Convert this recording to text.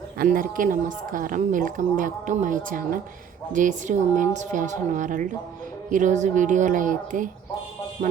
అందరికీ నమస్కారం. Welcome back to my channel Jayashree women's fashion world. ఈరోజు వీడియోలో అయితే.